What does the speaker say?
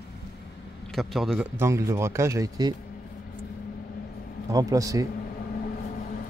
Le capteur d'angle de braquage a été remplacé.